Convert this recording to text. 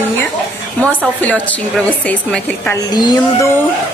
Mostrar o filhotinho pra vocês, como é que ele tá lindo.